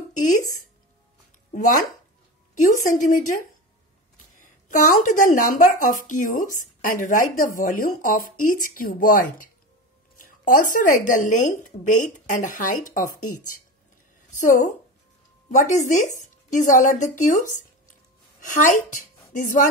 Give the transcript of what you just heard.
Is 1 cube centimeter. Count the number of cubes and write the volume of each cuboid. Also write the length, breadth and height of each. So, what is this? These all are the cubes. Height, this one.